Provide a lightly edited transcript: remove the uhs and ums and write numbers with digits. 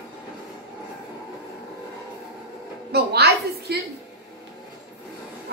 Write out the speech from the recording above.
But why is this kid?